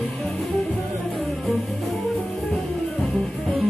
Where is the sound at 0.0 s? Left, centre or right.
Centre.